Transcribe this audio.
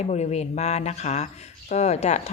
บริเวณบ้านนะคะ ก็จะ